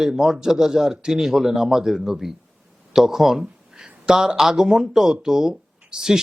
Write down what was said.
মর্যাদা যার, তিনি হলেন আমাদের নবী। তখন তার আগমনটাও তো।